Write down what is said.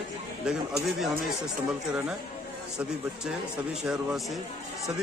लेकिन अभी भी हमें इससे संभल के रहना है। सभी बच्चे, सभी शहरवासी, सभी।